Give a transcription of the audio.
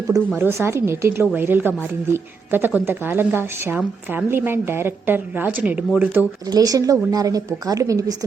ఇప్పుడు మరోసారి నెట్టింట్లో వైరల్గా మారింది. గత కొంతకాలంగా Shyam family man director Raj నిడిమోరుతో రిలేషన్లో ఉన్నారనే పుకార్లు వినిపిస్తున్న.